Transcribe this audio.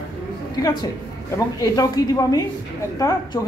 ঠিক আছে? এবং এটাও কি দিব আমি একটা চোখের।